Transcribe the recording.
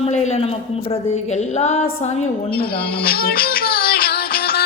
நம்ம கும்பிட்றது எல்லா சாமியும் ஒன்று தான் நமக்கு.